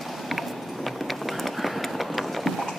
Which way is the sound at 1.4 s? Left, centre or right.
Centre.